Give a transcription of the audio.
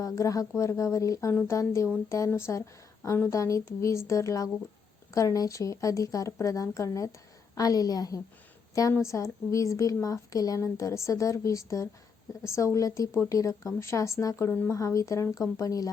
ग्राहक वर्गावरील अनुदान देऊन त्यानुसार अनुदानित वीज दर लागू करण्याचे अधिकार प्रदान करण्यात आलेले आहे. त्यानुसार वीज बिल माफ केल्यानंतर सदर वीज दर सवलतीपोटी रक्कम शासनाकडून महावितरण कंपनीला.